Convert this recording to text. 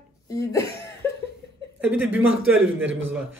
İyidir. Bir de BİM Aktüel ürünlerimiz var.